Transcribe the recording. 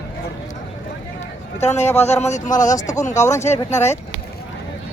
मित्रांनो, या बाजारामध्ये तुम्हाला जास्त करून गावरान शेळ्या भेटणार आहेत.